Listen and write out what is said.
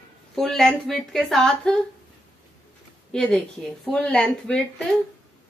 Full length width के साथ। ये देखिए full length width.